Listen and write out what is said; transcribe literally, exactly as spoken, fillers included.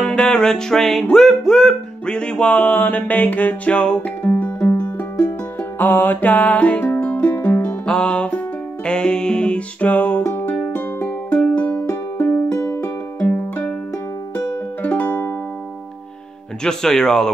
Under a train, whoop whoop, really wanna make a joke, or die of a stroke. And just so you're all